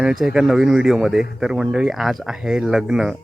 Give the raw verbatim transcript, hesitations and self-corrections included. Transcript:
चॅनलच्या एका नवीन व्हिडिओमध्ये. तर मंडळी, आज आहे लग्न.